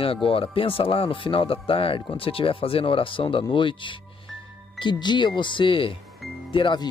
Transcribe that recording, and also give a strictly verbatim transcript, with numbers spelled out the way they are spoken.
Agora. Pensa lá no final da tarde, quando você estiver fazendo a oração da noite. Que dia você terá vivido?